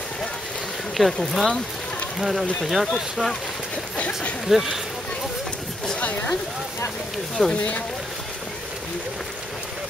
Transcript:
Kerkhoflaan naar de Aletta Jacobsstraat. Weg. Sorry.